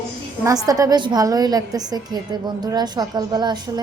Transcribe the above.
নাস্তাটা বেশ ভালোই লাগতেছে খেতে বন্ধুরা। সকালবেলা আসলে।